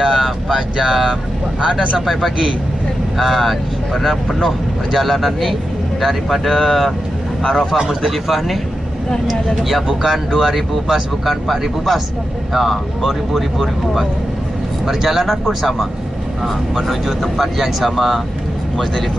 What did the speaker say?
4 jam, ada sampai pagi. Pernah penuh perjalanan ni daripada Arafah Muzdalifah ni. Ya, bukan 2000 bas, bukan 4000 bas. Beribu-ribu-ribu bas. Perjalanan pun sama. Menuju tempat yang sama, Muzdalifah.